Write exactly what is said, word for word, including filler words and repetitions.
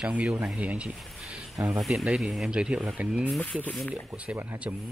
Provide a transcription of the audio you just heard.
Trong video này thì anh chị à, và tiện đây thì em giới thiệu là cái mức tiêu thụ nhiên liệu của xe bản hai.